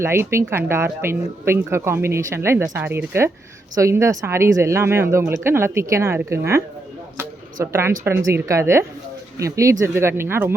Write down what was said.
Light pink and dark pink காம்பினேஷனில் இந்த சாரீ இருக்குது. ஸோ இந்த சாரீஸ் எல்லாமே வந்து உங்களுக்கு நல்லா திக்கனாக இருக்குங்க. ஸோ டிரான்ஸ்பரன்சி இருக்காது. நீங்கள் ப்ளீட்ஸ் எடுத்து காட்டினீங்கன்னா ரொம்ப.